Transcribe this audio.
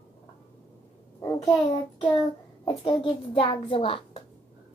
Okay, let's go give the dogs a walk.